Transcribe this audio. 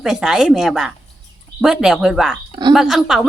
ไปไสแม่ว่า เบิดแล้วเพิ่นว่าบักอังเปา